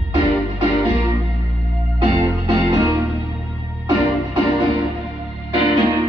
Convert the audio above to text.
(no speech)